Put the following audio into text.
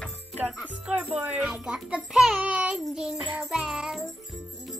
Got the scoreboard. I got the pen. Jingle bells.